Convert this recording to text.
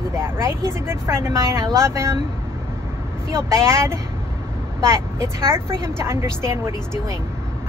That, right? He's a good friend of mine. I love him. I feel bad, but it's hard for him to understand what he's doing.